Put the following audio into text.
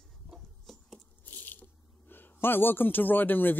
Right, welcome to Riding Review.